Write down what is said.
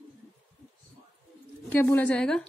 क्या बोला जाएगा?